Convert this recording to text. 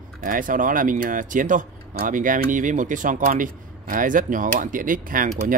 Đấy, sau đó là mình chiến thôi. Đó, bình ga mini với một cái son con đi. Đấy, rất nhỏ gọn tiện ích, hàng của Nhật.